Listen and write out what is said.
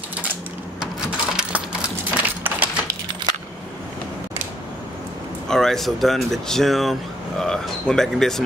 All right, so done the gym. Went back and did some